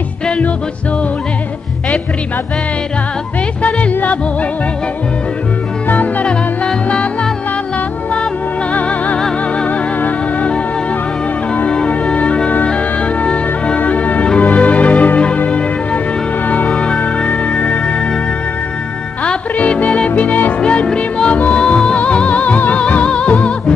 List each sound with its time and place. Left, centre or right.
3.6 s music: left
5.9 s music: left
6.2 s music: centre
8.7 s music: left
16.7 s music: centre
17.0 s music: left
19.2 s music: centre